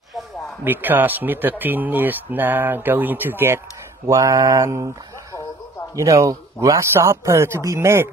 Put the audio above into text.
Because Mr. Thinh is now going to get one, you know, grasshopper to be made.